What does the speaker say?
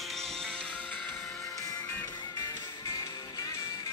(no speech)